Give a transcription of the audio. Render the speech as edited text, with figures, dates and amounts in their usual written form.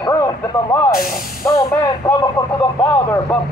Truth and the life. No man cometh unto the Father but